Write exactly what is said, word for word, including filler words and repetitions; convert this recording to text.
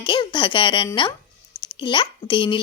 అలాగే బగారన్నం ఇలా దేని.